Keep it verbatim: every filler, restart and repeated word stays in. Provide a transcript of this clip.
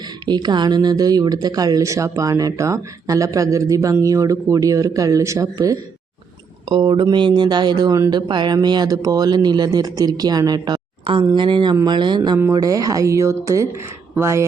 ഈ കാണുന്നത് ഇവിടുത്തെ കള്ള് ഷാപ്പാണ് കേട്ടോ. നല്ല പ്രകൃതി ഭംഗിയോട് കൂടിയ ഒരു കള്ള് ഷാപ്പ്. ഓടുമേഞ്ഞതായതുകൊണ്ട് പഴമയെ അതുപോലെ നിലനിർത്തിയിരിക്കുകയാണ് കേട്ടോ. അങ്ങനെ നമ്മൾ നമ്മുടെ അയ്യോത്ത് വയ.